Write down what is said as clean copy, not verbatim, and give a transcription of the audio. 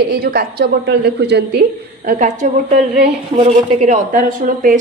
ଏଇ ଯେଉଁ କାଚ ବୋଟଲ ଦେଖୁଛନ୍ତି, କାଚ ବୋଟଲରେ ମୋର ଗୋଟେ ଅଦା ରସୁଣ ପେଷ୍ଟ।